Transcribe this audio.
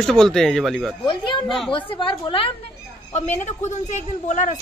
तो बोलते हैं ये वाली बात। बोल दिया उनने, बहुत से बार बोला है उनने। और मैंने तो खुद उनसे एक दिन बोला।